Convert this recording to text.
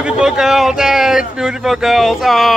Beautiful girls, hey, it's beautiful girls. Oh.